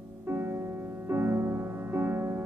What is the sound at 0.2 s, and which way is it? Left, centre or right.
Music, right.